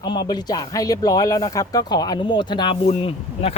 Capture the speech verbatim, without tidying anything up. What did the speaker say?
เอามาบริจาคให้เรียบร้อยแล้วนะครับ ก็ขออนุโมทนาบุญนะครับ